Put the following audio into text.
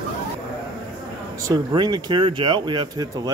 So to bring the carriage out, we have to hit the